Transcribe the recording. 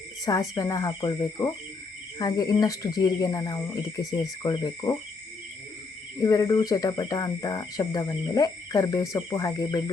ಸಾಸಿವೆನ ಹಾಕ್ಕೊಳ್ಬೇಕು. ಹಾಗೆ ಇನ್ನಷ್ಟು ಜೀರಿಗೆನ ನಾವು ಇದಕ್ಕೆ ಸೇರಿಸ್ಕೊಳ್ಬೇಕು. ಇವೆರಡೂ ಚಟಪಟ ಅಂತ ಶಬ್ದ ಬಂದಮೇಲೆ ಕರಿಬೇವು ಸೊಪ್ಪು ಹಾಗೆ ಬೆಳ್ಳುಳ್ಳಿ.